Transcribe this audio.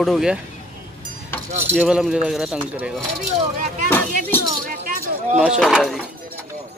हो गया। ये वाला मुझे लग रहा है तंग करेगा। माशाअल्लाह जी।